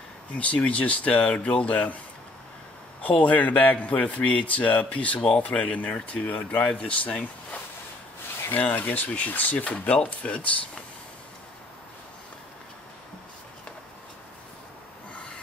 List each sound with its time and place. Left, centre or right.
0.4 s a man's voice: left
3.0 s a man's voice: left
6.7 s a man's voice: left
8.6 s a man's voice: left